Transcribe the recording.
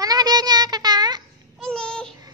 Mana hadiahnya, kakak? Ini.